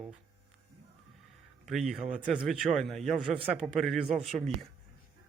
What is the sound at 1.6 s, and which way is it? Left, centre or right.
Speech, centre.